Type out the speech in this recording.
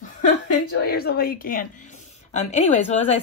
Enjoy yourself while you can. Anyways, what was I